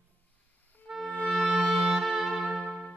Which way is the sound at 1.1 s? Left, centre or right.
Left.